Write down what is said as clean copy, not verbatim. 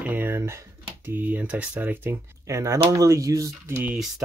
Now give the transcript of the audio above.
and the anti-static thing. And I don't really use the